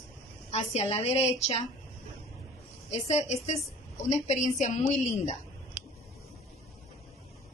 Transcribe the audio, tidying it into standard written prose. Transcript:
Hacia la derecha. Esta es una experiencia muy linda.